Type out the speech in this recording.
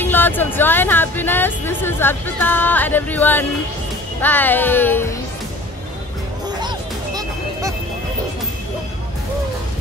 Lots of joy and happiness. This is Arpita and everyone. Bye.